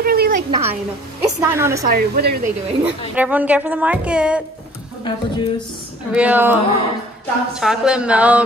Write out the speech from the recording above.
Literally like 9. It's 9 on a Saturday. What are they doing? What did everyone get from the market? Apple juice. Real chocolate milk.